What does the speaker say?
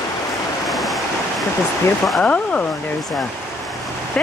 Look at this beautiful, oh, there's a